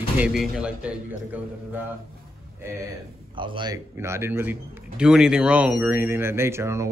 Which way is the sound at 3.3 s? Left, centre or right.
Centre.